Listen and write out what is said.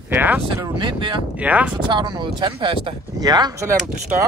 Ja. Så sætter du den ind der. Ja. Og så tager du noget tandpasta. Ja. Og så lader du det større.